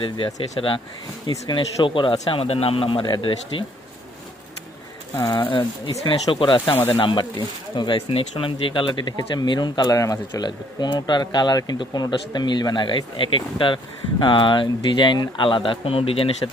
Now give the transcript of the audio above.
দেওয়া আছে। এছাড়া স্ক্রিনে শো করা আছে আমাদের নাম, নাম্বার, অ্যাড্রেসটি স্ক্রিনে শো করা আছে আমাদের নাম্বারটি। তো গাইস, নেক্সট আমি যে কালারটি দেখেছি মেরুন কালারের মাঝে চলে আসবে। কোনোটার কালার কিন্তু কোনোটার সাথে মিলবে না গাইস, এক একটার ডিজাইন আলাদা, কোনো ডিজাইনের সাথে।